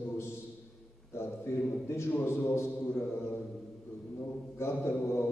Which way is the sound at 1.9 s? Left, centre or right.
Left.